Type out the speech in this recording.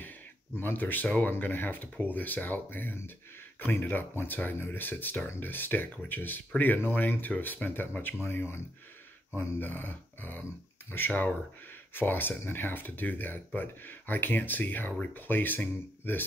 Month or so, I'm going to have to pull this out and clean it up once I notice it's starting to stick, which is pretty annoying to have spent that much money on a shower faucet and then have to do that. But I can't see how replacing this.